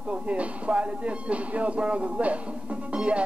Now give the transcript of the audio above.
Here, buy the disc, cause the girls were on the list. He had.